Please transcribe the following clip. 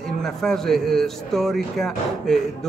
In una fase storica dove